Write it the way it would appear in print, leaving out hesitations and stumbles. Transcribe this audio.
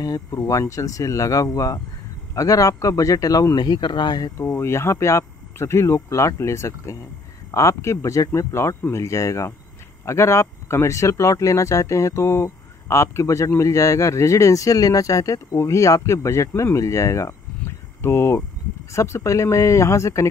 पूर्वांचल से लगा हुआ। अगर आपका बजट अलाउ नहीं कर रहा है तो यहाँ पे आप सभी लोग प्लाट ले सकते हैं, आपके बजट में प्लॉट मिल जाएगा। अगर आप कमर्शियल प्लॉट लेना चाहते हैं तो आपके बजट मिल जाएगा, रेजिडेंशियल लेना चाहते हैं तो वो भी आपके बजट में मिल जाएगा। तो सबसे पहले मैं यहाँ से कनेक्ट।